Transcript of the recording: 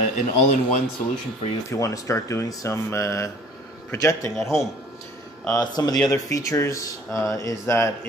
An all-in-one solution for you if you want to start doing some projecting at home. Some of the other features is that